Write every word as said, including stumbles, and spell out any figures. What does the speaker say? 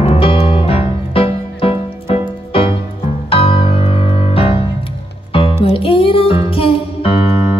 뭘 이렇게.